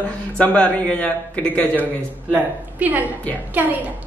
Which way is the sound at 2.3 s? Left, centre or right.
Right.